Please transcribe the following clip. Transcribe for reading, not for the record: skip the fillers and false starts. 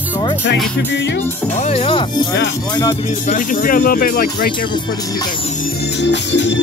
Sorry? Can I interview you? Oh, yeah. Yeah. Why not to be the best? Can we just be a little bit like right there before the music?